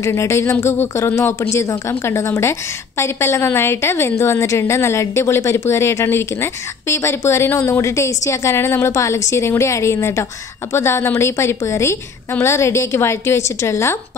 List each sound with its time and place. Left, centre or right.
0.0 s a woman's voice: left